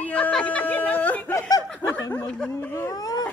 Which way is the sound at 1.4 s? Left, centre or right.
Left.